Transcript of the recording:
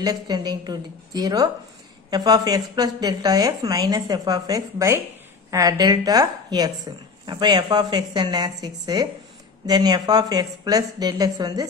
X tending to 0 f of x plus delta x minus f of x by delta x. அப்போ F of X என்ன? 6. Then f of x plus del x வந்து.